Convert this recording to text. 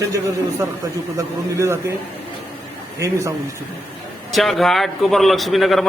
त्यांच्या गरजेनुसार रक्ताची उपलब्धता करून दिली जाते, हे मी सांगू इच्छितो. च्या घाटकोपर लक्ष्मीनगर.